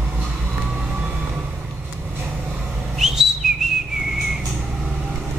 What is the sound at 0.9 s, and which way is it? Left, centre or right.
Vehicle, right.